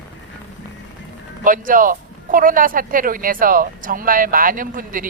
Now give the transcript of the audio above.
먼저 코로나 사태로 인해서 정말 많은 분들이